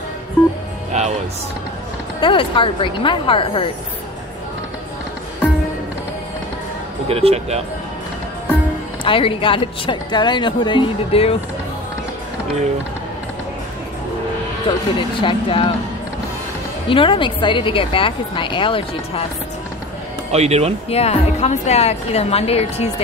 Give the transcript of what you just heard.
That was heartbreaking. My heart hurts. We'll get it checked out. I already got it checked out. I know what I need to do. Ew. Go get it checked out. You know what I'm excited to get back is my allergy test. Oh, you did one? Yeah, it comes back either Monday or Tuesday.